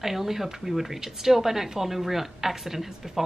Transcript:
I only hoped we would reach it. Still, by nightfall, no real accident has befallen.